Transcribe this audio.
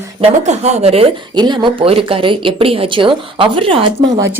நமக்காக அவரு இல்லாம போயிருக்காரு, எப்படியாச்சும் அவர் ஆத்மாவாச்சும்.